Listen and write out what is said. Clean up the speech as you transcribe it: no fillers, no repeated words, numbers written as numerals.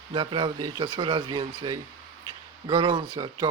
Naprawdę i to coraz więcej. Gorąco to.